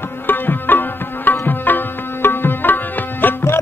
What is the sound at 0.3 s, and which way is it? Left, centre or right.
Tabla, left.